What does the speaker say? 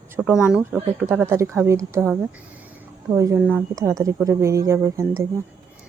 ছোটো মানুষ, ওকে একটু তাড়াতাড়ি খাইয়ে দিতে হবে, তো ওই জন্য আর কি তাড়াতাড়ি করে বেরিয়ে যাবো এখান থেকে।